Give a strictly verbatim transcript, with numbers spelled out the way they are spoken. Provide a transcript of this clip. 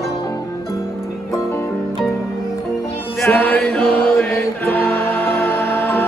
Se ha ido detrás.